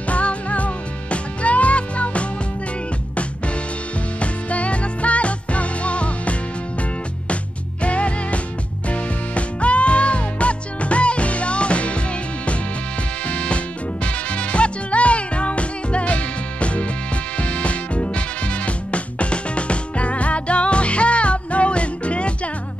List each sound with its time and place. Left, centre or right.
0.1 s music: left
4.2 s music: left
7.8 s music: left
13.3 s music: left